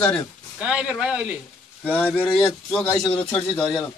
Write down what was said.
कहाँ आइपुग्यो भाइ अहिले? कहाँ आइपुग्यो? यहाँ चोक आइसक्यो, छोड्ছি झरिहालौँ।